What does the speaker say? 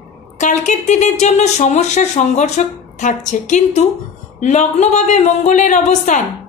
কালকের দিনের জন্য সমস্যা সংঘর্ষ থাকছে, কিন্তু লগ্নভাবে মঙ্গলের অবস্থান।